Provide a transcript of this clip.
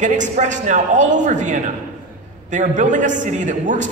Get expressed now all over Vienna. They are building a city that works.